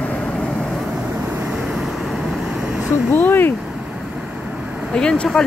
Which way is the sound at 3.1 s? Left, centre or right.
Left.